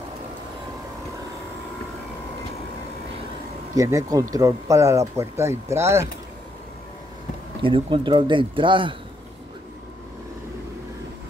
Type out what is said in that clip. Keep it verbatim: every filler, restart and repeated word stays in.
Tiene control para la puerta de entrada. Tiene un control de entrada.